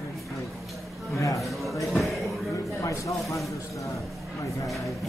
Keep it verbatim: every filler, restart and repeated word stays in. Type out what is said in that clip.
Like, yeah, like myself, I'm just uh, like I, I.